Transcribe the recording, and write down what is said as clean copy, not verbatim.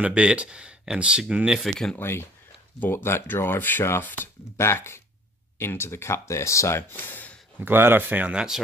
A bit and significantly brought that drive shaft back into the cup there. So I'm glad I found that. So.